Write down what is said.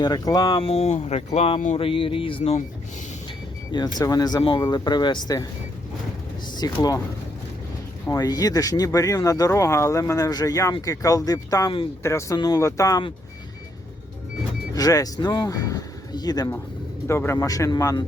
Рекламу різну. І оце вони замовили привезти стекло. Ой, їдеш, ніби рівна дорога, але мене вже ямки, калдип там, трясунуло там. Жесть, ну, їдемо. Добре, машин.